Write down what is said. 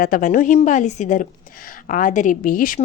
ರಥವನ್ನು ಹಿಂಬಾಲಿಸಿದರು. ಆದರೆ ಭೀಷ್ಮ.